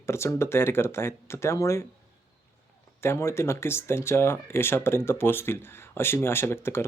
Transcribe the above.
प्रचंड तयारी करत आहेत. तर त्यामुळे ते नक्कीच त्यांच्या यशापर्यंत पोहोचतील अशी मी आशा व्यक्त करतो.